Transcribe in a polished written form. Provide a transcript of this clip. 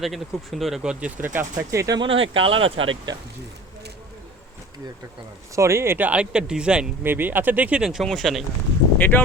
কিন্তু খুব সুন্দর করে গর্জিয়াস করে কাজ থাকছে। এটা মনে হয় কালার আছে আরেকটা। জি, এই একটা কালার। সরি, এটা আরেকটা ডিজাইন মেবি। আচ্ছা, দেখিয়ে দেন, সমস্যা নেই। এটা।